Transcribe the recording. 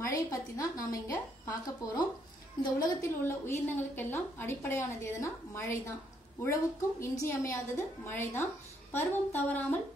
மழையை பற்றி தான் நாம் இங்கே பார்க்க போகிறோம். இந்த உலகத்தில் உள்ள உயிரினங்களுக்கெல்லாம் அடிப்படையானது எதுனா மழை தான். உழவுக்கும் இன்றியமையாதது மழைதான். பருவம் தவறாமல்